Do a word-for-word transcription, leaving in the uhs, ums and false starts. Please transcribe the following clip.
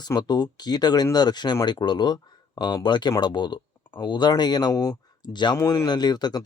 ಮತ್ತು ಕೀಟಗಳಿಂದ ರಕ್ಷಣೆ ಮಾಡಿಕೊಳ್ಳಲು ಬಳಕೆ ಮಾಡಬಹುದು. ಉದಾಹರಣೆಗೆ ನಾವು ಜಾಮೂನಿನಲ್ಲಿ ಇರ್ತಕ್ಕಂಥ.